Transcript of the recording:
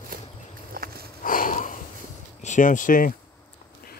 You see what I'm saying?